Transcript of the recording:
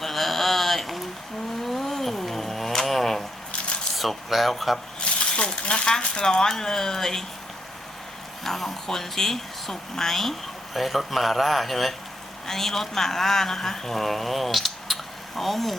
เลยโอ้โห สุกแล้วครับ สุกนะคะ ร้อนเลย เราลองคนสิสุกไหม ไอ้รสมาล่าใช่ไหม อันนี้รสหม่าล่านะคะ อืม โอ้หมู